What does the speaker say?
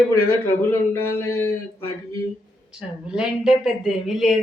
ఇప్పుడు ఏదో ట్రబుల్ ఉండాలి వాటికి. ట్రబుల్ అంటే పెద్ద ఏమీ లేదు.